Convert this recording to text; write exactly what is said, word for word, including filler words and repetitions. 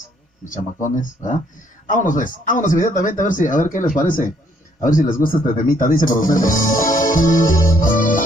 mis chamacones, ¿verdad? Vámonos pues, vámonos inmediatamente a ver si, a ver qué les parece. A ver si les gusta este temita, dice para ustedes.